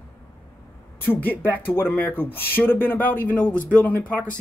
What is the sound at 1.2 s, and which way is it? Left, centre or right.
A man's voice, left.